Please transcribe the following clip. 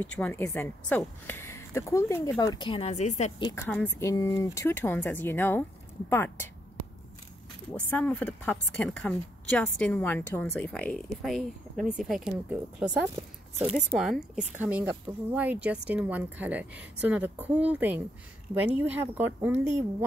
Which one isn't. So the cool thing about Cannas is that it comes in two tones, as you know, but some of the pups can come just in one tone. So if I let me see if I can go close up. So this one is coming up right just in one color. So now the cool thing, when you have got only